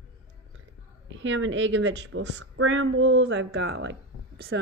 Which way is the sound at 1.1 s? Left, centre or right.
Right.